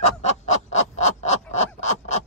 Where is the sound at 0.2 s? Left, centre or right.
Left.